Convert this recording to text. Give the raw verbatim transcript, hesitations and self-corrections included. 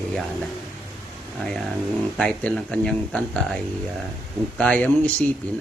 Ayala. Ay, ang title ng kanyang kanta ay uh, Kung Kaya Mong Isipin.